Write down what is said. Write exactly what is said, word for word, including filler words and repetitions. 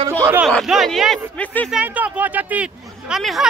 Done, done, yes. Me sister ain't talk about your teeth. I'm happy.